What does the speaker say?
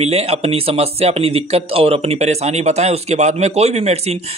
मिलें, अपनी समस्या, अपनी दिक्कत और अपनी परेशानी बताएं। उसके बाद में कोई भी मेडिसिन।